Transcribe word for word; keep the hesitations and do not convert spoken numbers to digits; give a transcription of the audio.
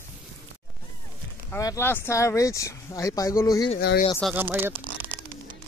আৰু at last I rich, আহি পাই গ'লোহি। আৰু এয়া চাওক, আমাৰ ইয়াত।